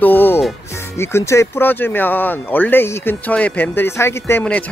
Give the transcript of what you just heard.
또 이 근처에 풀어주면 원래 이 근처에 뱀들이 살기 때문에.